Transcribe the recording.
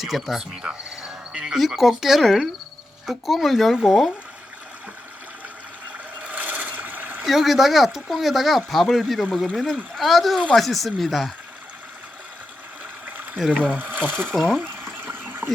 맛있겠다. 이 꽃게를 뚜껑을 열고 여기다가 뚜껑에다가 밥을 비벼 먹으면 아주 맛있습니다. 여러분, 밥뚜껑.